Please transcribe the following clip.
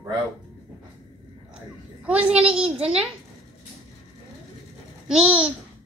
Bro. Who's gonna eat dinner? Me.